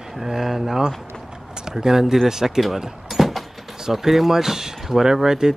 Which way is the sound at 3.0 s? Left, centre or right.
Centre.